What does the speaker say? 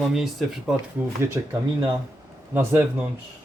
Ma miejsce w przypadku wieczek kamina na zewnątrz.